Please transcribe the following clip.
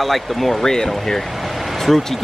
I like the more red on here. Rucci.